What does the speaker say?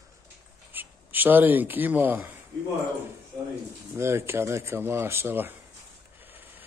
Šarenki ima. Ima, evo, šarenki. Neka, mašala.